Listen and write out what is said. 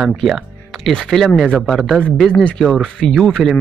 किया। इस फिल्म ने ज़बरदस्त बिजनेस किया और you film.